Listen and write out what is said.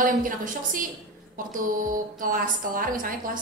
Yang bikin aku shock sih waktu kelas kelar, misalnya kelas.